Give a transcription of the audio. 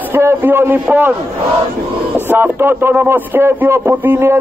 Σχέδιο λοιπόν, σε αυτό το νομοσχέδιο που δίνει